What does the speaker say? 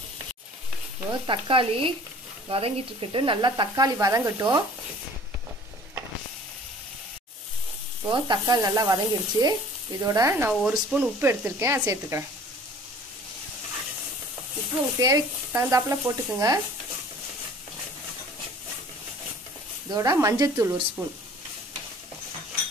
இப்போ தக்காளி வதங்கிட்டு இருக்கட்டும். நல்லா தக்காளி வதங்கட்டும். இப்போது தக்காளி நல்லா வதங்கிடுச்சு. இதோட நான் ஒரு ஸ்பூன் உப்பு எடுத்திருக்கேன், அதை சேர்த்துக்கிறேன். உப்பு உங்கள் தேவைக்கு தகுந்தாப்புல போட்டுக்குங்க. இதோட மஞ்சத்தூள் ஒரு ஸ்பூன்.